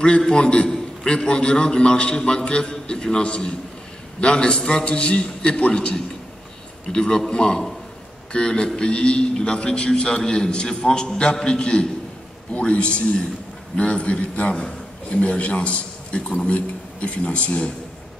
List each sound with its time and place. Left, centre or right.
0.2 s a man's voice: centre